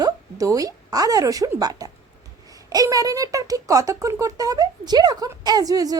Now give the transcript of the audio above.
দই, আদা রসুন বাটা। এই ম্যারিনেটটা ঠিক কতক্ষণ করতে হবে? যেরকম অ্যাজ ইউজুয়াল।